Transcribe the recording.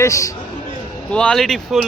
বেশ quality full.